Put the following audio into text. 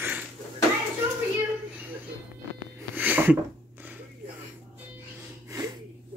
I have a show for you.